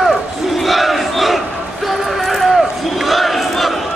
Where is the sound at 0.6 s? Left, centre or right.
Centre.